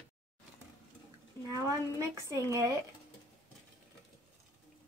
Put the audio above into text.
Now I'm mixing it.